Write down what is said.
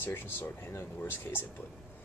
Insertion sort handling the worst-case input.